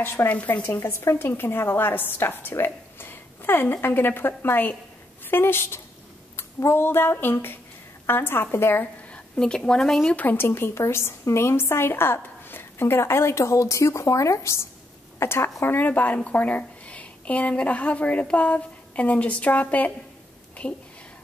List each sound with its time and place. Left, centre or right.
0.0 s a woman's voice: left
0.7 s a woman's voice: left
9.1 s a woman's voice: centre
10.0 s a woman's voice: left